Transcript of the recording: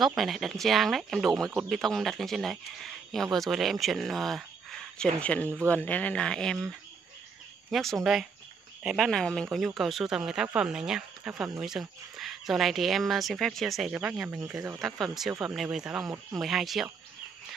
Gốc này này đặt trên ang đấy, em đổ mấy cột bê tông đặt lên trên đấy. Nhưng mà vừa rồi là em chuyển vườn, thế nên là em nhấc xuống đây. Đấy, bác nào mà mình có nhu cầu sưu tầm cái tác phẩm này nhá, tác phẩm núi rừng. Giờ này thì em xin phép chia sẻ cho bác nhà mình cái tác phẩm siêu phẩm này với giá bằng 12 triệu.